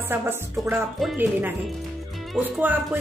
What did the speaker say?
सा बस टुकड़ा आपको ले लेना है। उसको आपको।